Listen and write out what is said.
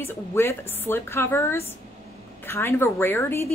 With slip covers, kind of a rarity.